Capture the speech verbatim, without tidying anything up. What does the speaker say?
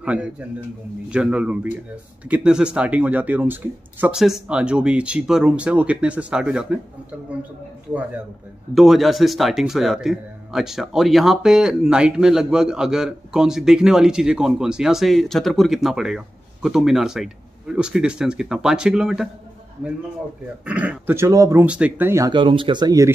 हाँ जी, general room भी। General room भी है। तो कितने से स्टार्टिंग हो जाती है रूम्स की? सबसे जो भी चीपर रूम्स है वो कितने से स्टार्ट हो जाते हैं? मतलब कम से दो हजार रुपये। दो हज़ार से स्टार्टिंग हो जाती है। अच्छा, और यहाँ पे नाइट में लगभग अगर कौन सी देखने वाली चीज़ें कौन कौन सी, यहाँ से छतरपुर कितना पड़ेगा, कुतुब मीनार साइड उसकी डिस्टेंस कितना, पाँच छः किलोमीटर मिनिमम? और क्या। तो चलो अब रूम्स देखते हैं, यहाँ का रूम्स कैसा है। ये।